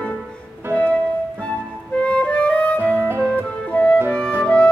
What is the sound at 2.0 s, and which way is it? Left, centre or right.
Music, left.